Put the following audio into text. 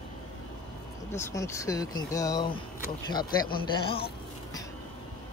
This one too can go. We'll chop that one down.